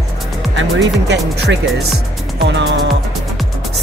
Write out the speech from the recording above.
And we're even getting triggers on our